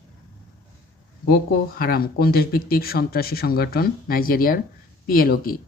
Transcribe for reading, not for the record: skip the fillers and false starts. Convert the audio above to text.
Boko Haram কোন দেশভিত্তিক সন্ত্রাসী সংগঠন? নাইজেরিয়ার। পিএলও কি?